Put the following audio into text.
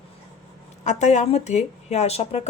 आता यामध्ये हे अशा प्रकारे.